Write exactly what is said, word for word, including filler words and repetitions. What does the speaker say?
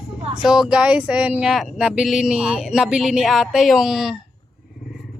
So guys, ayan nga, nabili ni nabili ni ate yung.